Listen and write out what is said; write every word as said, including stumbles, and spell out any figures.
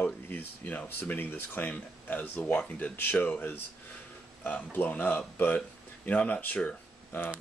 He's, you know, submitting this claim as the Walking Dead show has um, blown up, but, you know, I'm not sure. Um,